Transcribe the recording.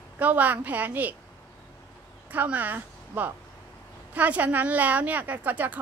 ก็วางแผนอีก เข้ามาบอก ถ้าฉะนั้นแล้วเนี่ยก็จะข